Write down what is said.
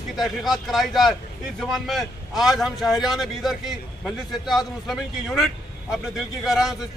की तहकीकात कराई जाए। इस ज़िम्न में आज हम शहरियान बीदर की मजलिस इत्तेहादुल मुस्लिमीन की यूनिट अपने दिल की गहराइयों से।